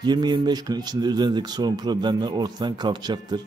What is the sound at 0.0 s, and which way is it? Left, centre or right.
A man's voice, centre.